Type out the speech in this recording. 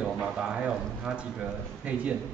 有马达，还有我们它几个配件。